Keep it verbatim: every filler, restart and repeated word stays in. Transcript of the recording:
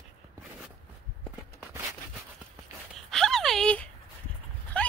Hi! Hi.